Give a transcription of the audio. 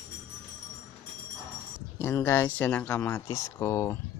Yan guys, yan ang kamatis ko.